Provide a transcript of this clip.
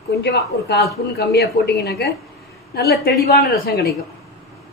கொஞ்சமாக ஒரு 1/4 ஸ்பூன் கம்மியாக போட்டிங்கனாக்கா நல்ல தெளிவான ரசம் கிடைக்கும்.